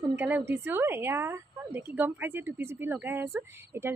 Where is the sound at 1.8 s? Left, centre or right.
Right.